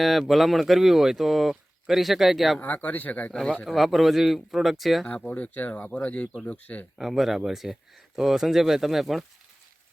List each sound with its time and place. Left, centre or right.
0.0 s speech: centre
2.6 s speech: left
3.8 s speech: centre
5.0 s speech: centre
7.0 s speech: centre